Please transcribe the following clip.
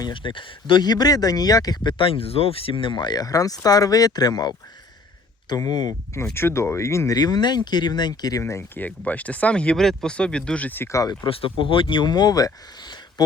Соняшник. До гібрида ніяких питань зовсім немає. Грандстар витримав. Тому, ну, чудовий. Він рівненький, рівненький, рівненький, як бачите. Сам гібрид по собі дуже цікавий. Просто погодні умови.